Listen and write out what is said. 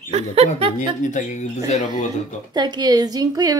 No dokładnie, nie tak jakby zero było tylko. Tak jest, dziękujemy.